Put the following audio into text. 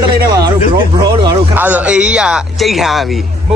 လိုက်နေပါငါတို့ bro bro လို့ငါတို့ အဲ့တော့အေးကြီးကကြိတ်ခံရပြီ။